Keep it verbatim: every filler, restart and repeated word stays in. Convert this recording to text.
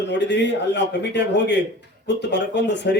ನೋಡಿದೀವಿ. ಅಲ್ಲಿ ನಾವು ಕಮಿಟಿಯಾಗ ಹೋಗಿ ಕೂತ್ ಬರ್ಕೊಂಡು ಸರಿ.